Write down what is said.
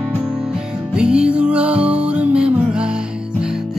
Leave the road and memorize.